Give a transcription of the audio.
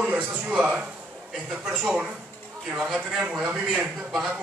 De esas ciudades, estas personas que van a tener nuevas viviendas van a